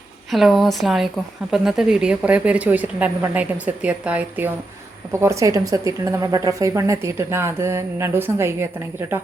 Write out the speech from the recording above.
Hello, അസ്സലാമു അലൈക്കും. അപ്പോൾ ഇന്നത്തെ വീഡിയോ കുറേ പേര് ചോദിച്ചിട്ടുണ്ടായിരുന്നു ബൺ ഐറ്റംസ് എത്തിയോ. അപ്പോൾ കുറച്ച് ഐറ്റംസ് എത്തിയിട്ടുണ്ട്. നമ്മൾ ബട്ടർഫ്ലൈ ബൺ എത്തിയിട്ടുണ്ട്. അത് 2 ദിവസം കഴിയും എത്തണമെങ്കിൽ കേട്ടോ.